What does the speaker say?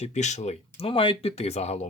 Чи пішли? Ну, мають піти загалом.